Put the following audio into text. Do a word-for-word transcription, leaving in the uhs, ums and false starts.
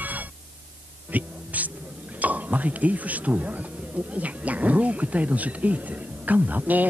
Hey, pst. Mag ik even storen? Ja, ja. Roken tijdens het eten, kan dat? Nee.